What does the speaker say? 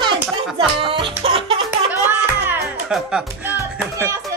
站长，各位，今天要是。